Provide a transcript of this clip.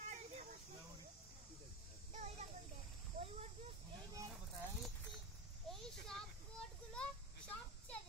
এই সব বোটগুলো সবচেয়ে।